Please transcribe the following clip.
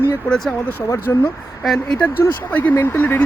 নিয়ে করেছে আমাদের সবার জন্য। অ্যান্ড এটার জন্য সবাইকে মেন্টালি রেডি।